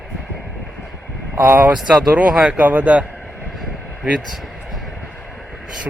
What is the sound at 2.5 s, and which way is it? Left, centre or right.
Speech, right.